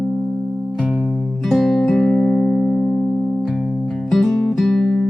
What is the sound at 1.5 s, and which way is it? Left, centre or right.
Music, centre.